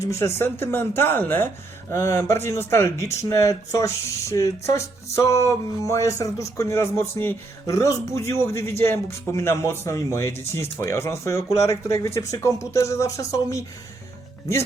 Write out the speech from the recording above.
Myślę, sentymentalne, bardziej nostalgiczne, coś, co moje serduszko nieraz mocniej rozbudziło, gdy widziałem, bo przypomina mocno mi moje dzieciństwo. Ja już mam swoje okulary, które, jak wiecie, przy komputerze zawsze są mi.